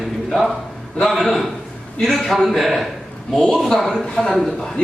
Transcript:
입니다. 그 다음에는 이렇게 하는데 모두 다 그렇게 하자는 것도 아니에요.